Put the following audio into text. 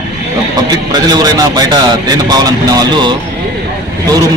Public ప్రజలు ఎవరైనా బయట తేనె కావాలనుకునే వాళ్ళు షోరూమ్.